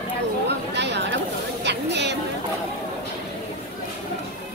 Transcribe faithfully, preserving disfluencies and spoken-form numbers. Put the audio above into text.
Ủa, đây rồi đóng cửa chảnh với em.